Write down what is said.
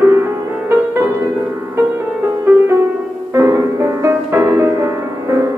(no speech)